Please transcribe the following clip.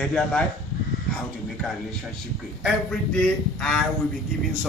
Their life, how to make our relationship great. Every day I will be giving some.